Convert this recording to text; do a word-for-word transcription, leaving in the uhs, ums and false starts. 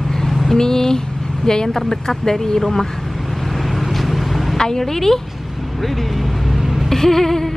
Ini Giant terdekat dari rumah. Are you ready? Ready.